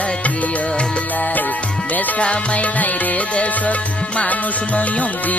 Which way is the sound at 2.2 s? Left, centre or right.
Left.